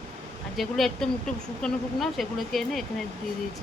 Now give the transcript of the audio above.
আর যেগুলো একদম একটু শুকনো শুকনো সেগুলোকে এনে এখানে দিয়ে দিয়েছি।